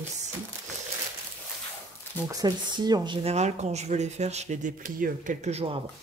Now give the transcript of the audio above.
Aussi. Donc celles-ci, en général, quand je veux les faire, je les déplie quelques jours avant.